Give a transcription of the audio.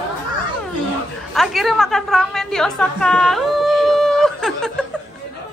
Akhirnya makan ramen di Osaka.